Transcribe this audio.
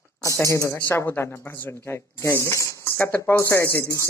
आता हे बघा, साबुदाणा भाजून घ्यायले का तर पावसाळ्याच्या दिवसात.